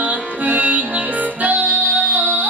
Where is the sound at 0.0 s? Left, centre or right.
Right.